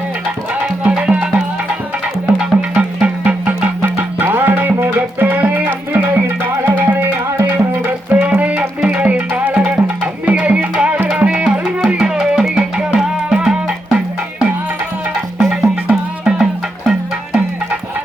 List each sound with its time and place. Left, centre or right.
0.9 s music: centre
2.4 s music: centre
3.8 s music: right
8.2 s music: centre